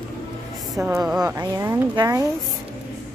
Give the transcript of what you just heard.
So, ayan guys.